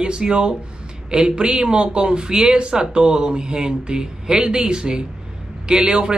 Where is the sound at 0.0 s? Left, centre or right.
Right.